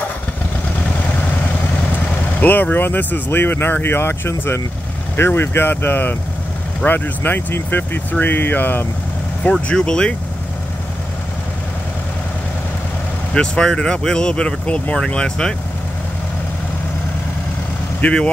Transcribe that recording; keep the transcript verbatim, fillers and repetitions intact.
Hello everyone, this is Lee with Narhi Auctions, and here we've got uh, Roger's nineteen fifty-three um, Ford Jubilee. Just fired it up. We had a little bit of a cold morning last night. Give you a walk.